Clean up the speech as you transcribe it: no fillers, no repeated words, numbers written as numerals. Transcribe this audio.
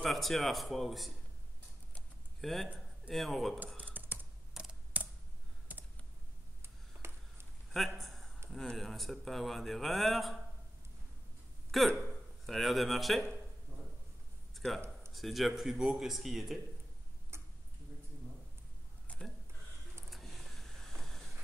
Partir à froid aussi. Ok, et on repart. Ouais, j'aimerais ça pas avoir d'erreur. Cool! Ça a l'air de marcher. En tout cas, c'est déjà plus beau que ce qui était. Effectivement. Ouais.